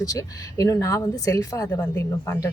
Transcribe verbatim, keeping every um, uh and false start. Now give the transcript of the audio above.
இன்னும் நான் வந்து செல்ஃபாக அதை வந்து இன்னும் பண்ணுறது.